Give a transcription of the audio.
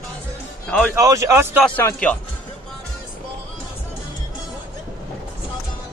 Olha a situação aqui, ó.